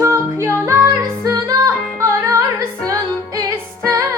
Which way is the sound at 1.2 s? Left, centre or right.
Right.